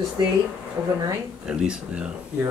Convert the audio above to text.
To stay overnight? At least, yeah.